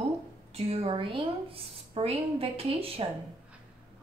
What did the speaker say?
During spring vacation?